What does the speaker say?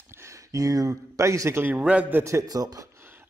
You basically read the tits up.